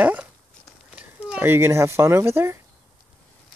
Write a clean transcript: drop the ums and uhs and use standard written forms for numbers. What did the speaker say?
Yeah? Are you going to have fun over there?